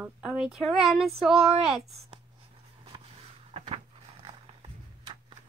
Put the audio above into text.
Of a Tyrannosaurus.